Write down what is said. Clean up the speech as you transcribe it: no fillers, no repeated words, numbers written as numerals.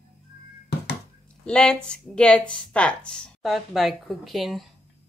Let's get started. Start by cooking.